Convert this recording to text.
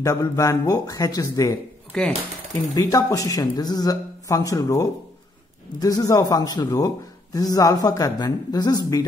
Double bond O H is there. Okay, in beta position, this is a functional group, this is our functional group, this is alpha carbon, this is beta.